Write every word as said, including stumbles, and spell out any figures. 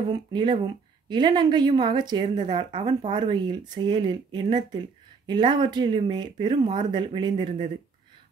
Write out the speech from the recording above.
நிலவும் இளநங்கையுமாகச் சேர்ந்ததால் அவன் பார்வையில், செயலில், எண்ணத்தில் எல்லாவற்றிலுமே பெரும் மாறுதல் விளைந்திருந்தது.